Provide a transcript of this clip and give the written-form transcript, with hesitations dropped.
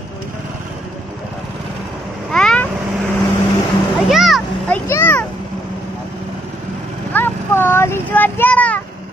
അയ്യോ അയ്യോ, പോലീസ് വണ്ടിയാടാ.